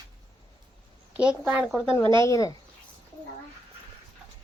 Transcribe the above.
Cake ಮಾಡ್ಕೊಡ್ತಾನೆ ಮನ್ಯಾಗಿರ.